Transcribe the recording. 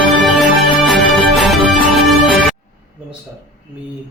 नमस्कार, मी.